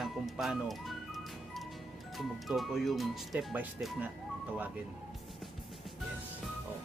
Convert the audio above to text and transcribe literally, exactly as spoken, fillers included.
Kung paano tumugtog o yung step by step nga tawagin. Yes. Oh.